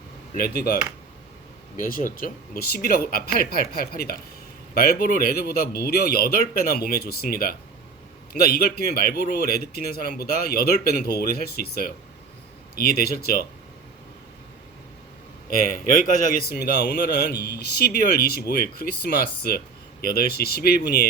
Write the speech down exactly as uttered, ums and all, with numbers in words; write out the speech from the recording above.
레드가 몇이었죠? 뭐 십이라고, 아, 팔, 팔, 팔, 팔이다. 말보로 레드보다 무려 여덟 배나 몸에 좋습니다. 그러니까 이걸 피면 말보로 레드 피는 사람보다 여덟 배는 더 오래 살 수 있어요. 이해되셨죠? 예, 여기까지 하겠습니다. 오늘은 십이월 이십오일 크리스마스 여덟 시 십일 분이에요.